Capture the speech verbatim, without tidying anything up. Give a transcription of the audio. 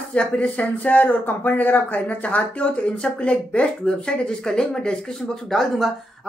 या फिर सेंसर और कंपोनेंट अगर आप खरीदना चाहते हो तो इन सब के लिए एक बेस्ट वेबसाइट है जिसका लिंक मैं डिस्क्रिप्शन बॉक्स में डाल दूंगा।